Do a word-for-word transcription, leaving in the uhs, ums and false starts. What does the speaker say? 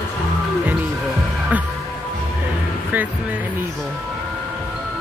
And evil. Christmas and evil.